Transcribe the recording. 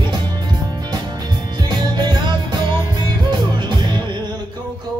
She gives me hot and cold fever. She leaves me in a cold, cold.